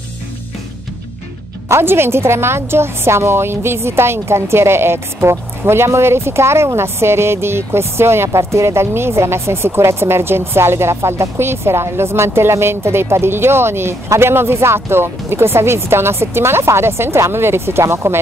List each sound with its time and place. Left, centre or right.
1.7 s a woman's voice: right